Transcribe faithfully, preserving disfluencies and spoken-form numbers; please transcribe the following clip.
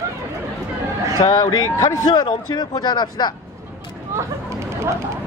자, 우리 카리스마 넘치는 포즈 하나 합시다.